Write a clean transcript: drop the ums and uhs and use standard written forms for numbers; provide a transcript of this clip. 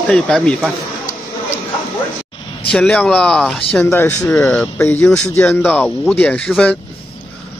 配白米饭。天亮了，现在是北京时间的5点10分。